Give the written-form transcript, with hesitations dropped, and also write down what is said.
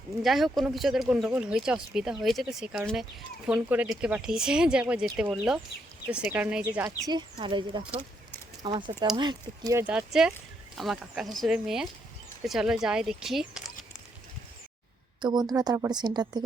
যাই হোক, কোনো কিছু ওদের গন্ডগোল হয়েছে, অসুবিধা হয়েছে, তো সে কারণে ফোন করে ডেকে পাঠিয়েছে যে একবার যেতে বললো। তো সে কারণে এই যে যাচ্ছি। আর ওই যে দেখো আমার সাথে আমার টুকিও যাচ্ছে, আমার কাকা শ্বশুরের মেয়ে। তো চলো যাই দেখি। তো বন্ধুরা, তারপরে সেন্টার থেকে।